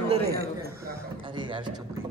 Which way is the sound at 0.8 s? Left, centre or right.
Centre.